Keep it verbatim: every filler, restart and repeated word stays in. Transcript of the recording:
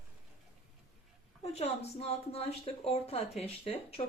Ocağımızın altını açtık. Orta ateşte. Çok